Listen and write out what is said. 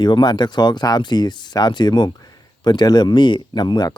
อีกประมาณจัก 2 3 4 3-4 โมง เพิ่นจะเริ่มมีน้ำเมือก